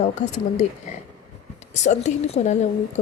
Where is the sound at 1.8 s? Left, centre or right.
Left.